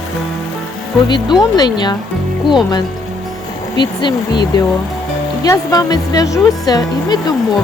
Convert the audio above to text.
Повідомлення, комент під цим відео. Я з вами зв'яжуся, і ми домовимося.